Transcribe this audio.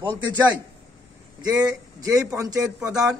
বলতে চাই যে যেই পঞ্চায়েত প্রধান।